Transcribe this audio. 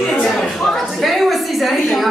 If anyone sees anything,